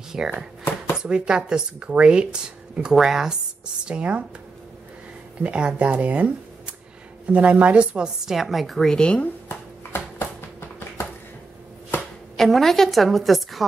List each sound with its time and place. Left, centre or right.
0.1 s speech: centre
3.8 s speech: centre
5.4 s speech: centre
8.3 s a woman's voice: centre
9.2 s a sound: left
12.4 s a woman's voice: centre